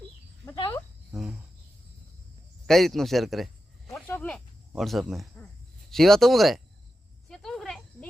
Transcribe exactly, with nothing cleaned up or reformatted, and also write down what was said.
બતાવું. હમ. કઈ રીતનું શેર કરે? વોટ્સઅપ में. વોટ્સઅપ में. શિવા તો શું કરે? છે તું કરે.